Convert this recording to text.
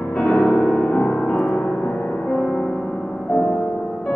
(no speech)